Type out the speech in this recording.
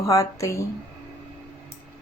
Hati.